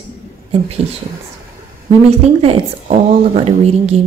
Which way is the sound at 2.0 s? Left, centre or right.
Right.